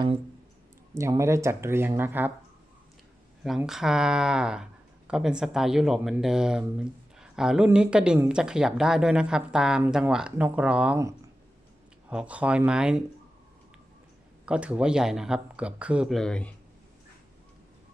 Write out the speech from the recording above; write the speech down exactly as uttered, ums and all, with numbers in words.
ยังไม่ได้จัดเรียงนะครับ หลังคาก็เป็นสไตล์ยุโรปเหมือนเดิม รุ่นนี้กระดิ่งจะขยับได้ด้วยนะครับ ตามจังหวะนกร้อง หอคอยไม้ ก็ถือว่าใหญ่นะครับ เกือบคืบเลย